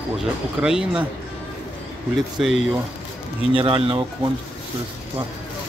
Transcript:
Уже Украина в лице ее генерального консульства.